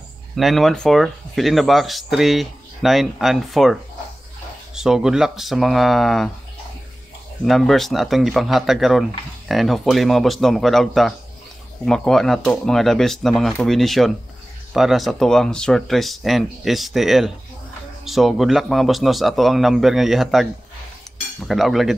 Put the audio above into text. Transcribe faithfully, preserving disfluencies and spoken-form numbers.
nine one four, fill in the box three, nine and four. So good luck sa mga numbers na atong gipanghatag karon, and hopefully mga boss no makadaog ta ug makuha nato mga the best na mga combination para sa atoang Swertres and S T L. So good luck mga boss no sa ato ang number nga ihatag. Makadaog lagi.